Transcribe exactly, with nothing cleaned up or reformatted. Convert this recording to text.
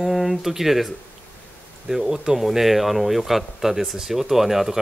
ほんと綺麗です。で、音もね、あの良かったですし、音はね、後から。